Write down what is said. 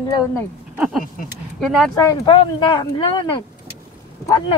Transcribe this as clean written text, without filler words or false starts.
Lơ nê. You know what I'm saying? Bơm nê, lơ nê. Phăn nê.